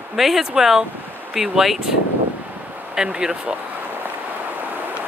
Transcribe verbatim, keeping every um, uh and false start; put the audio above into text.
May as well be white and beautiful.